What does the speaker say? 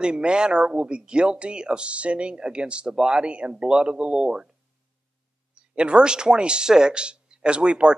Manner will be guilty of sinning against the body and blood of the Lord. In verse 26, as we